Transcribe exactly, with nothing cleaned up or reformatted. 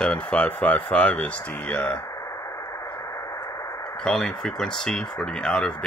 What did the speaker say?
seven five five five is the uh, calling frequency for the out of